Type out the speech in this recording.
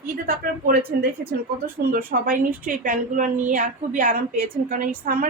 ঈদে তো আপনারা পরেছেন, দেখেছেন কত সুন্দর, সবাই নিশ্চয়ই এই প্যান্টগুলো নিয়ে আর খুবই আরাম পেয়েছেন, কারণ এই সামার।